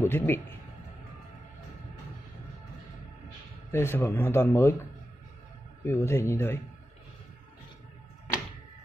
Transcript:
Của thiết bị. Đây là sản phẩm hoàn toàn mới, quý vị có thể nhìn thấy.